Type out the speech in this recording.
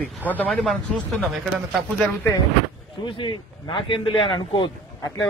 కొంతమంది మనం చూస్తున్నాం, ఎక్కడన్నా తప్పు జరిగితే చూసి నాకెందులే అని అనుకోవద్దు. అట్లే.